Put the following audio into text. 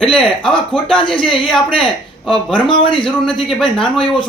એટલે આવા ખોટા જે છે એ આપણે ભરમાવાની જરૂર નથી કે ભાઈ નાનો એવો.